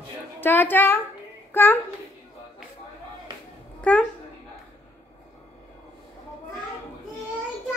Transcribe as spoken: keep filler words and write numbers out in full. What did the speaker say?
Tata, come. Come.